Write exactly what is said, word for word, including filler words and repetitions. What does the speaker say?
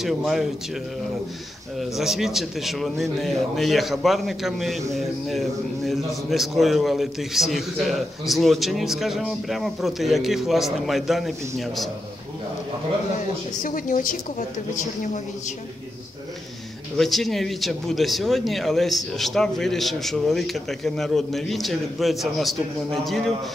Мають е, е, засвідчити, що вони не, не є хабарниками, не, не, не, не скоювали тих всіх е, злочинів, скажімо прямо, проти яких, власне, Майдан і піднявся. Сьогодні очікувати вечірнього віча? Вечірнє віче буде сьогодні, але штаб вирішив, що велике таке народне віче відбудеться наступну неділю.